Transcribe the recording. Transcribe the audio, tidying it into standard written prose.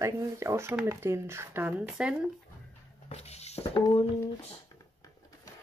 Eigentlich auch schon mit den Stanzen. Und